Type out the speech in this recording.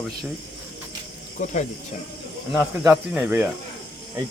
অবশ্যই। কোথায় দিচ্ছেন? না, আজকে যাত্রী নাই ভাইয়া। এই।